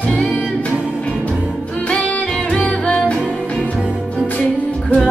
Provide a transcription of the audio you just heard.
Too many rivers to cross.